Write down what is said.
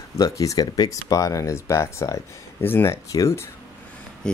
Look, he's got a big spot on his backside. Isn't that cute?